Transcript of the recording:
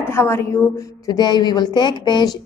How are you? Today we will take page.